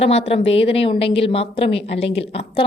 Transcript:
അത്രമാത്രം വേദനയുണ്ടെങ്കിൽ മാത്രമേ, അല്ലെങ്കിൽ അത്ര